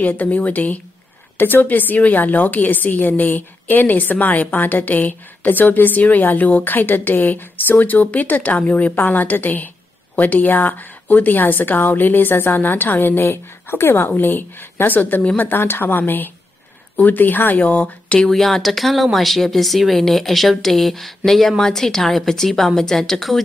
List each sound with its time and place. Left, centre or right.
0.0 s a woman's voice: left
6.6 s a woman's voice: left
18.3 s a woman's voice: centre